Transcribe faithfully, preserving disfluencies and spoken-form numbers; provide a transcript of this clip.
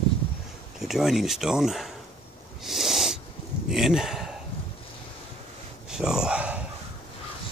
The joining stone in. So.